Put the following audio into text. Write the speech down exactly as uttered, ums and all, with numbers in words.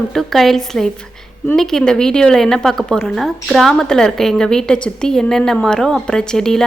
To Kayal's life. இன்றைக்கி இந்த வீடியோவில் என்ன பார்க்க போகிறோன்னா, கிராமத்தில் இருக்க எங்கள் வீட்டை சுற்றி என்னென்ன மரம் அப்புறம் செடியெலாம்.